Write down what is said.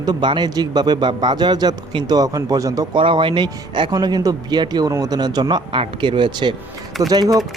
বাণিজ্যিকভাবে বা বাজারজাত কিন্তু এখন পর্যন্ত করা হয়নি, এখনও কিন্তু বিআরটি অনুমোদনের জন্য আটকে রয়েছে। তো যাই হোক।